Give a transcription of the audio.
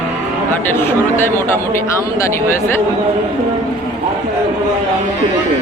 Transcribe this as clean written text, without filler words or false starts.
হাটের শুরুতে মোটামুটি আমদানি হয়েছে।